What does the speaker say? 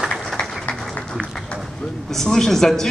The solutions that do